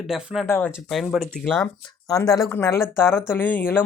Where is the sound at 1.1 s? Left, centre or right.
Centre.